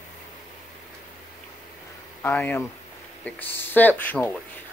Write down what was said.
I am exceptionally